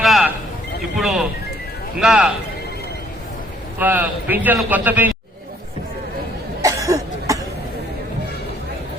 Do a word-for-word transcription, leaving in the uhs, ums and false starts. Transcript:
ఇప్పుడు ఇంకా పింఛన్లు, కొత్త పింఛన్.